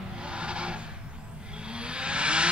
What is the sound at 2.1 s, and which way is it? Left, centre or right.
Vehicle, right.